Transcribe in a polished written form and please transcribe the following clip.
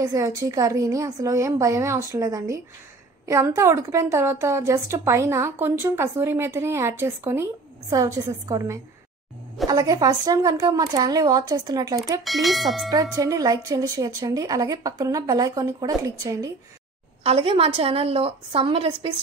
చేసేయచ్చు ఈ కర్రీని, అసలు ఏం భయమే అవసరం లేదండి. ఇదంతా ఉడికిపోయిన తర్వాత జస్ట్ పైన కొంచెం కసూరి మేతిని యాడ్ చేసుకొని సర్వ్ చేసేసుకోవడమే. అలాగే ఫస్ట్ టైం కనుక మా ఛానల్ని వాచ్ చేస్తున్నట్లయితే ప్లీజ్ సబ్స్క్రైబ్ చేయండి, లైక్ చేయండి, షేర్ చేయండి. అలాగే పక్కనున్న బెల్ ఐకాన్ని కూడా క్లిక్ చేయండి. అలాగే మా ఛానల్లో సమ్మర్ రెసిపీస్.